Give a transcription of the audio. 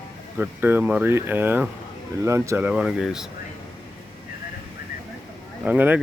കെട്ട് മറി എല്ലാം ചിലവാണ് കേസ്. അങ്ങനെ.